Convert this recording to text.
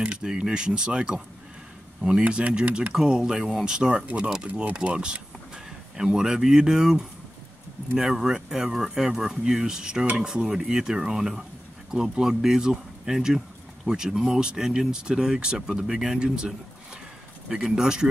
The ignition cycle. When these engines are cold, they won't start without the glowplugs. And whatever you do, never, ever, ever use starting fluid ether on a glow plug diesel engine, which is most engines today, except for the big engines and big industrial.